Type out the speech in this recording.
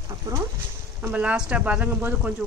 அப்புறம் நம்ம லாஸ்ட்டாக வதங்கும் போது கொஞ்சம்.